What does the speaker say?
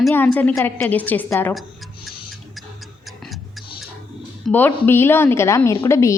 ఆన్సర్ని కరెక్ట్గా గెస్ చేస్తారు. బోట్ బీలో ఉంది కదా, మీరు కూడా బీ.